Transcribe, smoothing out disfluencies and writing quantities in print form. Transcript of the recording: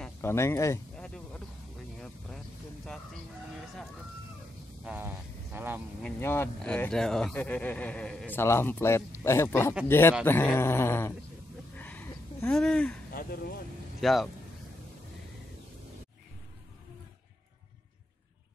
Koneng eh. Aduh, aduh, ngepretkeun cacing pemirsa aduh. Ah, salam ngenyod. Aduh. Salam plat jet. Aduh. Aduh, nuhun. Siap.